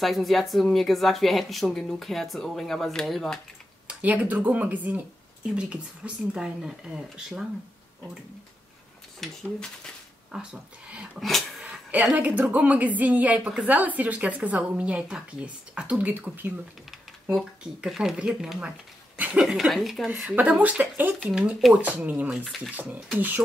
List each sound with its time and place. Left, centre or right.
0.0 s speech: centre
3.8 s a woman's voice: centre
9.2 s speech: centre
10.3 s speech: centre
11.1 s speech: centre
12.2 s a woman's voice: right
17.3 s speech: centre
19.1 s a sound: centre
19.4 s speech: centre
20.1 s a woman's voice: centre